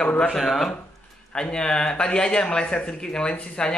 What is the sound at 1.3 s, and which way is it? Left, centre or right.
Speech, left.